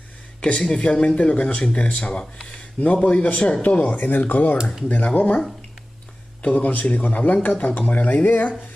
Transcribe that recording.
que es inicialmente lo que nos interesaba. No ha podido ser todo en el color de la goma, todo con silicona blanca, tal como era la idea.